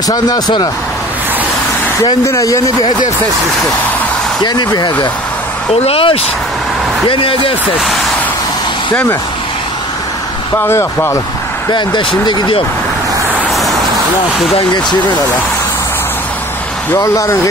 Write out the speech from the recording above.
Senden sonra kendine yeni bir hedef seçmiştir. Yeni bir hedef. Ulaş, yeni hedef seç. Değil mi? Bak yok bağlı. Ben de şimdi gidiyorum. Ulan şuradan geçeyim hele lan. Yolların